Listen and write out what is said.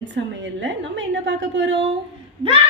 சமையல்ல நம்ம என்ன பார்க்க போறோம்?